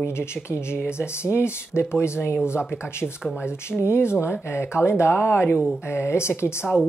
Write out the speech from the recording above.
Widget aqui de exercício, depois vem os aplicativos que eu mais utilizo, né? Calendário, esse aqui de saúde.